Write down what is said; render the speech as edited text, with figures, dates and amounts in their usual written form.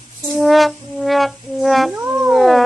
No.